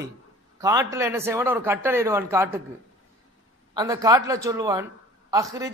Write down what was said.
காட்டுல என்ன செய்வான், ஒரு கட்டளை இடுவான் காட்டுக்கு. அந்த காட்டுல சொல்லுவான், அஹ்ரிஜ்.